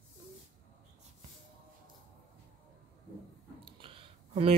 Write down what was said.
हमें।